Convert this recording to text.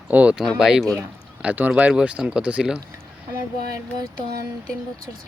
ও, তোমার ভাই বড়। আর তোমার ভাইয়ের বয়স তখন কত ছিল? আমার ভাইয়ের বয়স তখন 3 বছর ছিল।